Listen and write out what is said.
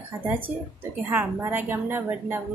ખાધા છે? તો કે હા, મારા ગામના વડના.